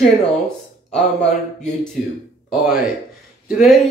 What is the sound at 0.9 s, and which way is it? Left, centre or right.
Speech, centre.